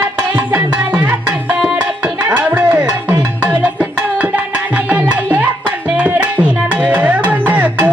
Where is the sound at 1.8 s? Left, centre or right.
Right.